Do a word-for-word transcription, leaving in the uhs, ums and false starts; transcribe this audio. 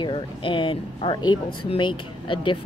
And are able to make a difference.